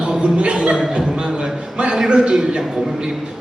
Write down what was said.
ขอบคุณมากเลยขอบคุณมากเลย ไม่อันนี้เรื่องจริงอย่างผมบางที